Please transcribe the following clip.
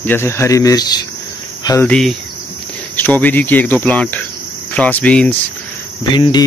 जैसे हरी मिर्च, हल्दी, स्ट्रॉबेरी की एक दो प्लांट, फ्रास बीन्स, भिंडी।